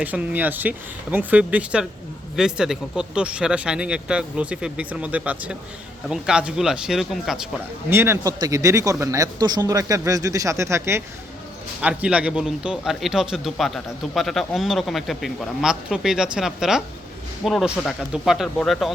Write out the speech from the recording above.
Collection নিয়ে আসছি এবং ফেব্রিক্সটার গ্লেজটা দেখুন কত সেরা শাইনিং একটা গ্লোসি ফেব্রিক্সের মধ্যে পাচ্ছেন এবং কাজগুলা সেরকম কাজ করা। নিয়ে নেন প্রত্যেকে, দেরি করবেন না। এত সুন্দর একটা ড্রেস যদি সাথে থাকে আর কি লাগে বলুন তো। আর এটা হচ্ছে দোপাটাটা, দোপাটাটা অন্যরকম একটা প্রিন্ট করা, মাত্র পেয়ে যাচ্ছেন আপনারা 1500 টাকা। দোপাটার বর্ডারটা।